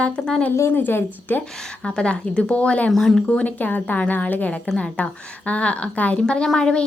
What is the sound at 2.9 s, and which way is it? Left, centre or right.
Speech, centre.